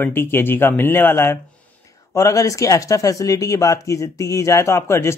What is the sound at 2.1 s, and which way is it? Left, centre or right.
Speech, left.